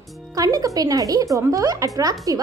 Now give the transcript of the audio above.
கண்ணுக்கு பின்னாடி ரொம்பவே அட்ராக்டிவாக.